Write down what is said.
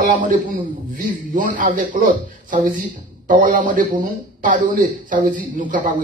La mande pou nou viv yonn avèk lòt. Sa vle di, pawòl la mande pou nou padone. Sa vle di, nou kapab.